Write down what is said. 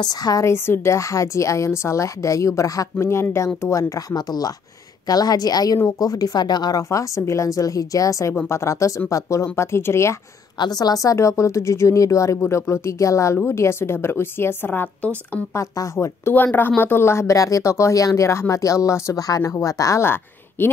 Hari sudah Haji Ayun Saleh Dayu berhak menyandang Tuan Rahmatullah. Kala Haji Ayun wukuf di Padang Arafah 9 Zulhijjah 1444 Hijriah atau Selasa 27 Juni 2023 lalu, dia sudah berusia 104 tahun. Tuan Rahmatullah berarti tokoh yang dirahmati Allah Subhanahu wa Ta'ala. Ini